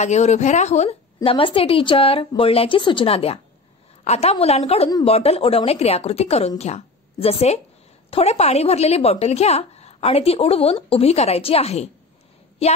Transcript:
जागेवर उभे राहून नमस्ते टीचर बोलण्याची सूचना द्या. आता मुलांकडून बॉटल उडवणे क्रियाकृती करून घ्या. जसे थोडे पाणी भरलेली बॉटल घ्या आणि ती उडवून उभी करायची आहे. या.